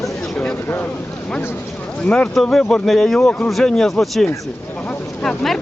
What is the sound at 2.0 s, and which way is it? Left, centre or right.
Speech, centre.